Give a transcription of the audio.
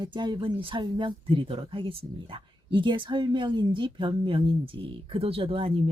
짧은 설명 드리도록 하겠습니다. 이게 설명인지 변명인지 그도저도 아니면.